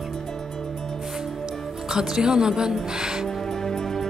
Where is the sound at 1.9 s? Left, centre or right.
Right.